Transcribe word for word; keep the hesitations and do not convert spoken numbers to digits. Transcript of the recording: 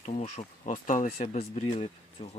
Тому що осталися без бріли цього.